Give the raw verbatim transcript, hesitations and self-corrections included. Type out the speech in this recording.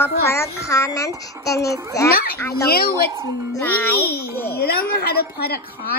Put a comment, then it says Not I don't you, it's me. Like it. You don't know how to put a comment.